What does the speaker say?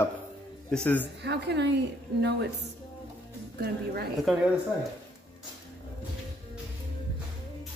This is. How can I know it's gonna be right? Look on the other side.